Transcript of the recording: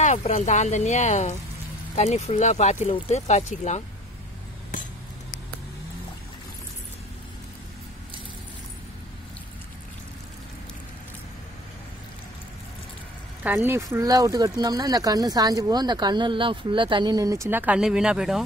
அப்புறம் தான் தண்ணியாக தண்ணி ஃபுல்லாக பாத்தியில் விட்டு பாய்ச்சிக்கலாம். தண்ணி ஃபுல்லாக விட்டு கட்டினோம்னா இந்த கன்று சாஞ்சு போகும். இந்த கண்ணுலாம் ஃபுல்லாக தண்ணி நின்றுச்சுன்னா கன்று வீணாக போயிடும்.